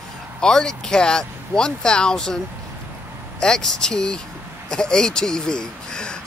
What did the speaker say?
Arctic Cat 1000 XT ATV.